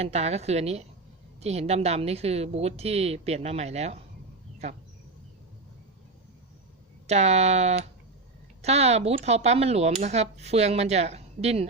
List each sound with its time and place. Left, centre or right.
0.0 s speech: right
7.1 s speech: right